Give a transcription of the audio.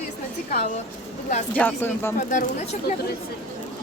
Звісно, цікаво. Будь ласка, візьміть Дякуємо вам. Подаруночок для